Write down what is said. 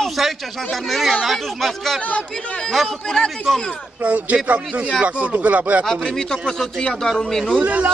Dus aici, jandarmerie, l-a adus mascat. N-a făcut nimic, domnule. A încercat dânsul să ducă la băiatul lui. A primit-o pe soția doar un minut.